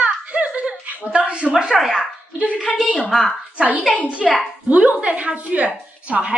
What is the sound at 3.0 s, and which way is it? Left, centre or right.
Speech, centre.